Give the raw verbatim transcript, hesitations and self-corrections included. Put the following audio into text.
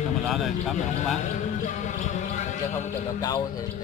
Mình ở đây cấm là không có bán. Chứ không tìm được câu thì.